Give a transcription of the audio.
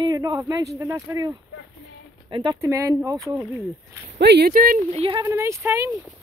Not have mentioned in this video. And dirty men also. What are you doing? Are you having a nice time?